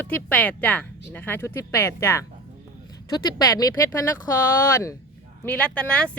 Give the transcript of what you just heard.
ที่8จ้ะนี่นะคะ ชุดที่8จ้ะ ชุดที่8มีเพชรพระนคร มีรัตน